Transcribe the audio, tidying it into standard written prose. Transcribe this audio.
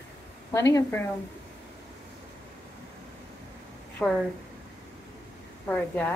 Plenty of room for a deck.